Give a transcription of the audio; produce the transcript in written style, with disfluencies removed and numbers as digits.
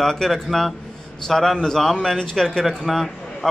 کے رکھنا، سارا نظام مینج کر کے رکھنا۔